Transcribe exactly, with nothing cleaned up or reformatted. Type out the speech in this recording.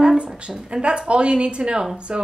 That section. And that's all you need to know. So.